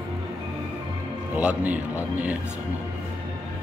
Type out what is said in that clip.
Ladnije, ladnije, samo.